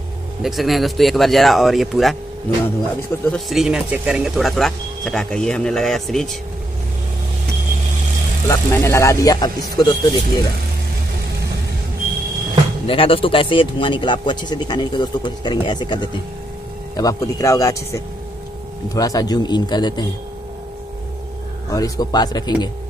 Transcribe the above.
देख सकते हैं दोस्तों एक बार जरा, और ये पूरा धुआं धुआं। अब इसको दोस्तों सीरीज में हम चेक करेंगे थोड़ा थोड़ा सटा कर। ये हमने लगाया सीरीज, प्लग मैंने लगा दिया। अब इसको दोस्तों देखिएगा, देखा दोस्तों कैसे ये धुआं निकला। आपको अच्छे से दिखाने की दोस्तों कोशिश करेंगे, ऐसे कर देते हैं, तब आपको दिख रहा होगा अच्छे से। थोड़ा सा जूम इन कर देते हैं और इसको पास रखेंगे।